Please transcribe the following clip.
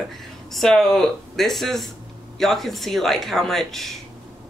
So this is, y'all can see like how much.